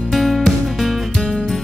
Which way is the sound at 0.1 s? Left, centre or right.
Centre.